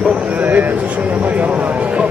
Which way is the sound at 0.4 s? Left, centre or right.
Right.